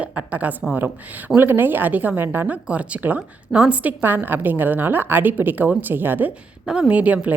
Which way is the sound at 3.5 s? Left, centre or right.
Centre.